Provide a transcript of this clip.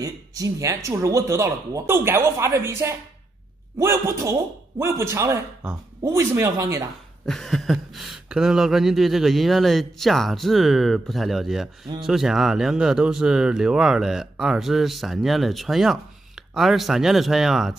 今天就是我得到了果，都该我发这笔财，我又不偷，我又不抢嘞，啊，我为什么要还给他？可能老哥你对这个银元的价值不太了解。首先啊，两个都是62的，23年的传阳，23年的传阳啊。